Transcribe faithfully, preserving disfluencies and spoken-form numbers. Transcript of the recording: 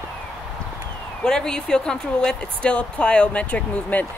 Whatever you feel comfortable with, it's still a plyometric movement.